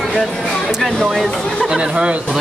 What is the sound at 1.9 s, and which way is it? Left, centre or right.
Speech, right.